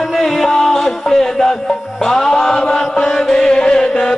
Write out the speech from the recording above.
10 गावत वेद।